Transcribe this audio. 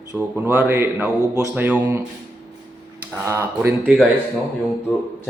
So kunwari nauubos na yung kuryente guys, no? Yung